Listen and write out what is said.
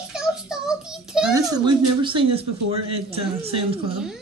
So salty too. Now we've never seen this before at Sam's Club.